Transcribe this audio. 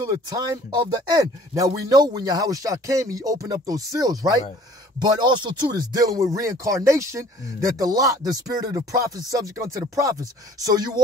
The time of the end. Now we know when Yahawahshi came, he opened up those seals, right? Right. But also, too, this dealing with reincarnation, that the lot, the spirit of the prophets, subject unto the prophets. So you